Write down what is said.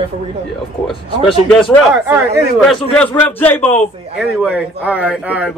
Referee though? Yeah, of course. Special guest ref. All right. Anyway. Special guest ref J-Bo. Anyway, all right.